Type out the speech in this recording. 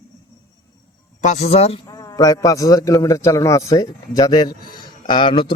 5000, প্রায় 5000 কিলোমিটার চালানো আছে। যাদের নতুন।